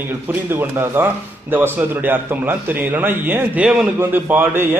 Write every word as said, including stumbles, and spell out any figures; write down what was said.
நீங்கள் புரிந்து கொண்டாதான் இந்த வசனத்தினுடைய அர்த்தம்லாம் தெரியும். இல்லைன்னா ஏன் தேவனுக்கு வந்து பாடு, ஏன்?